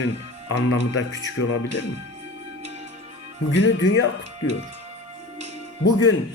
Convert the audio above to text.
Anlamı da küçük olabilir mi? Bugünü dünya kutluyor. Bugün.